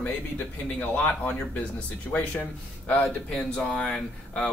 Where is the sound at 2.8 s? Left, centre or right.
Centre.